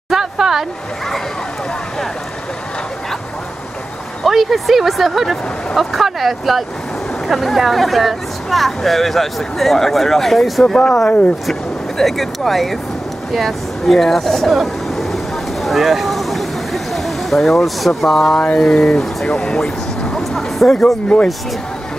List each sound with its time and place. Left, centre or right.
0.1 s a sound: centre
4.2 s speech: centre
10.8 s speech: centre
12.0 s speech: centre
15.6 s a sound: centre
18.6 s speech: centre
20.3 s speech: centre
20.7 s speech: left